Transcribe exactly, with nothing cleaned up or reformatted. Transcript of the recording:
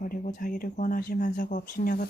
버리고 자기를 구원하실 반사가 업신여겨.